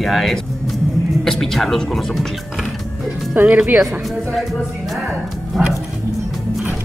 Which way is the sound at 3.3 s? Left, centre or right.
Right.